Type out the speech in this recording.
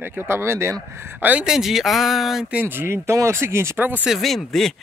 É que eu tava vendendo. Aí eu entendi. Ah, entendi. Então é o seguinte, para você vender,